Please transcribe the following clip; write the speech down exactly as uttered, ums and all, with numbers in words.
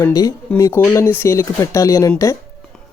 అండి. మీ కోళ్ళని సేలుకి పెట్టాలి అని అంటే.